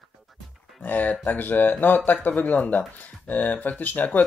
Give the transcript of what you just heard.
Także, no tak to wygląda. Faktycznie akurat.